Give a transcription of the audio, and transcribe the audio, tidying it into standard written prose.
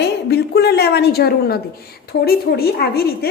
બિલકુલ લેવાની જરૂર નથી. થોડી થોડી આવી રીતે.